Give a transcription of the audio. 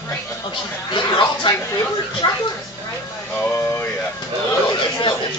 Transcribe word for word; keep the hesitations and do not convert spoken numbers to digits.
Oh, she's Is that your all-time favorite chocolate? Oh, yeah. Oh, that's double.